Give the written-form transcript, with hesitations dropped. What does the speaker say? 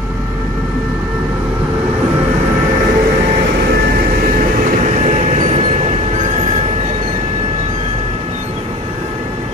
(no speech)